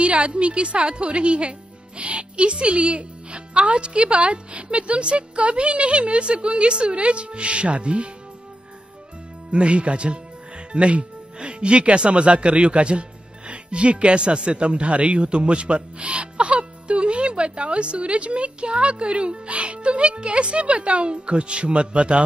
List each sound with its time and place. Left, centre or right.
0.0 s a man's voice: right
9.5 s a man's voice: right